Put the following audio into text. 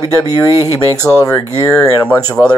WWE. He makes all of her gear and a bunch of other